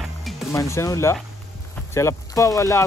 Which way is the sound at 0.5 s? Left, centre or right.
Centre.